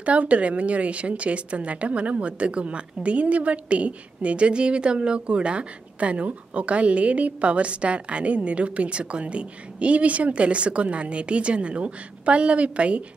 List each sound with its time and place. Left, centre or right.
0.0 s a woman's voice: right